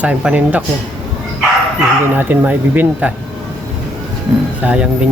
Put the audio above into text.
Sayang paninda ko. Hindi natin maibibinta. Sayang din.